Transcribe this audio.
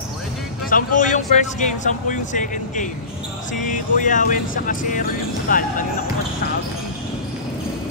10 yung first game, 10 yung second game. Si Kuya Wen sa Casero yung tal. Kanina ko pa sabi.